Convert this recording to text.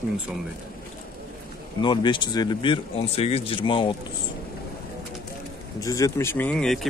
Миң сом дейт. 0551 18 20 30. 170 миңиң 2.